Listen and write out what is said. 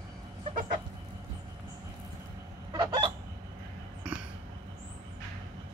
(no speech)